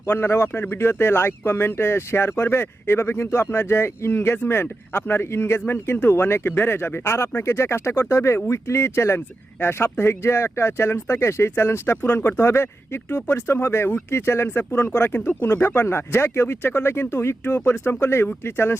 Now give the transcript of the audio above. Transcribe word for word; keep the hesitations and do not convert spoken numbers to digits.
অন্যরাও আপনার ভিডিওতে like, comment, share করবে। এভাবে কিন্তু আপনার যে এনগেজমেন্ট, আপনার এনগেজমেন্ট কিন্তু অনেক বেড়ে যাবে। আর আপনাকে যে কাজটা করতে হবে, উইকলি চ্যালেঞ্জ, সাপ্তাহিক যে একটা চ্যালেঞ্জ থাকে সেই চ্যালেঞ্জটা পূরণ করতে হবে। একটু পরিশ্রম হবে, উইকলি চ্যালেঞ্জ পূরণ করা কিন্তু কোনো ব্যাপার না। যে কেউ ইচ্ছা করলে কিন্তু একটু পরিশ্রম করলে উইকলি চ্যালেঞ্জ।